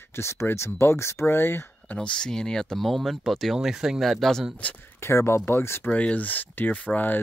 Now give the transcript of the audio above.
Just sprayed some bug spray. I don't see any at the moment, but the only thing that doesn't care about bug spray is deer fries.